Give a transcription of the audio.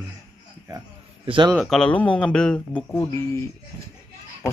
Ya. Misal kalau lu mau ngambil buku di